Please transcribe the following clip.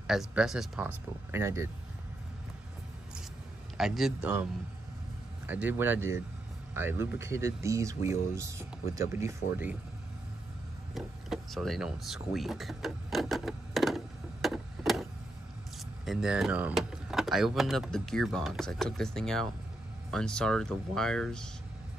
As best as possible, and I did. I did what I did. I lubricated these wheels with WD-40 so they don't squeak. And then I opened up the gearbox. I took the thing out, unsoldered the wires.